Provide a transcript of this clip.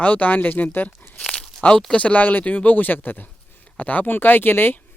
आऊत आणल्याच्यानंतर आऊत कसं लागलं तुम्ही बघू शकता. आता आपण काय केलं आहे?